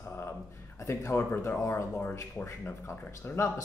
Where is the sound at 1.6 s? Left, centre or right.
Left.